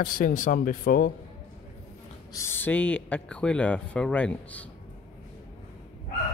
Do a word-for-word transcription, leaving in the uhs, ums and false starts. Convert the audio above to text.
I've seen some before. Sea Aquila for rent.